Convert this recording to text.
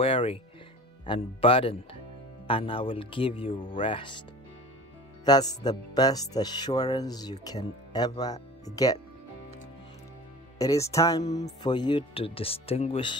Weary and burdened, and I will give you rest. That's the best assurance you can ever get. It is time for you to distinguish.